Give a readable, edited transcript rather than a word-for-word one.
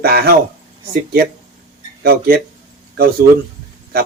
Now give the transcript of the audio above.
ตาเฮา17 97 90ครับ